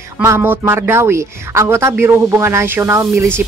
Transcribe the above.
Mahmud Mardawi, anggota Biro Hubungan Nasional Milisi